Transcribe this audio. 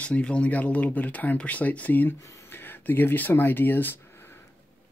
And you've only got a little bit of time for sightseeing. They give you some ideas.